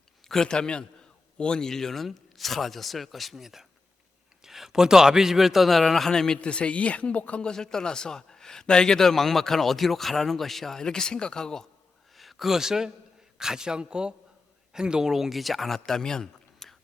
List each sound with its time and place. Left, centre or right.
0.3 s a man's voice: centre
6.4 s speech: left
7.4 s a man's voice: centre
12.1 s a man's voice: centre